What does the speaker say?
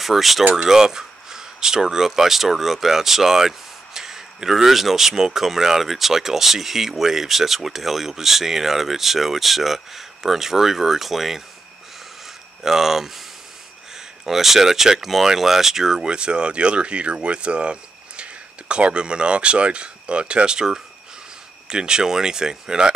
First started up, I started up outside. There is no smoke coming out of it. It's like I'll see heat waves. That's what the hell you'll be seeing out of it. So it's burns very, very clean. Like I said, I checked mine last year with the other heater with the carbon monoxide tester. Didn't show anything. And